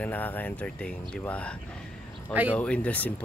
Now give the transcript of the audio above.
Nakaka-entertain, di ba? Although in the simple